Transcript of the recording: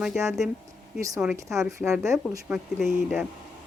Geldim. Bir sonraki tariflerde buluşmak dileğiyle.